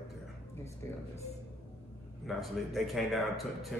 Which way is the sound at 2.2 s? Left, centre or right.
Centre.